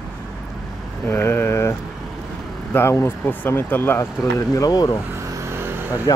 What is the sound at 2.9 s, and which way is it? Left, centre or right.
Speech, left.